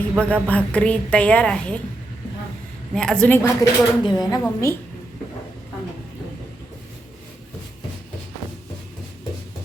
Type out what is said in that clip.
ही बघा, भाकरी तयार आहे आणि अजून एक भाकरी करून घेऊया ना मम्मी?